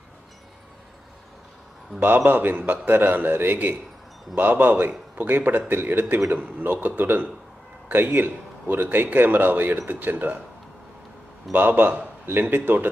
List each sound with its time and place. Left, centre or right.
2.0 s a man's voice: right
11.5 s a man's voice: right